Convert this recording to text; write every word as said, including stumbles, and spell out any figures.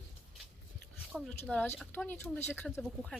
Szukam rzeczy na razie. Aktualnie ciągle się kręcę wokół.